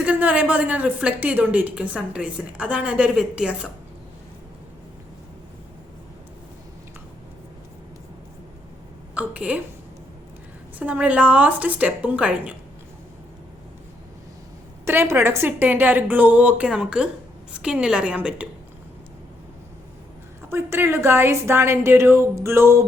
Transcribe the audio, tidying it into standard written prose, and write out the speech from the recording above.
എന്ന് പറയുമ്പോൾ അതിങ്ങനെ റിഫ്ലക്റ്റ് ചെയ്തുകൊണ്ടിരിക്കും സൺറേസിന്, അതാണ് അതിന്റെ ഒരു വ്യത്യാസം. ഓക്കെ, സോ നമ്മുടെ ലാസ്റ്റ് സ്റ്റെപ്പും കഴിഞ്ഞു. ഇത്രയും പ്രൊഡക്ട്സ് ഇട്ടതിന്റെ ആ ഒരു ഗ്ലോ ഒക്കെ നമുക്ക് സ്കിന്നിൽ അറിയാൻ പറ്റും. അപ്പോൾ ഇത്രയേ ഉള്ളൂ ഗൈസ്, ഇതാണ് എന്റെ ഒരു ഗ്ലോ.